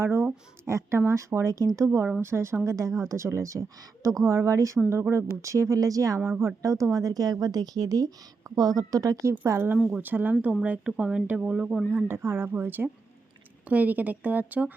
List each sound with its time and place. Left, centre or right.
0.0 s a sound: right
0.6 s a woman's voice: right
9.3 s speech: right
9.7 s speech: centre
10.0 s speech: right
10.6 s speech: centre
11.9 s speech: right